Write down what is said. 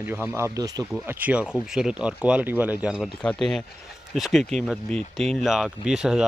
जो हम आप दोस्तों को अच्छी और ख़ूबसूरत और क्वालिटी वाले जानवर दिखाते हैं। इसकी कीमत भी 3,20,000।